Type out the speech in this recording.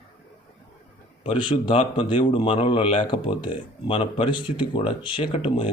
పరిశుద్ధాత్మ దేవుడు మనలో లేకపోతే మన పరిస్థితి కూడా చీకటిమయం.